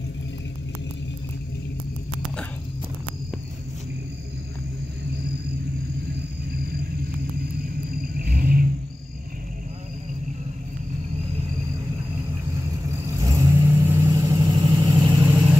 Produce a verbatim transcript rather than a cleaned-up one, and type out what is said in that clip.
(no speech)